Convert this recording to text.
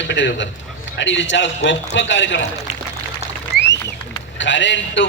పెట్టారు. అంటే ఇది చాలా గొప్ప కార్యక్రమం. కరెంటు.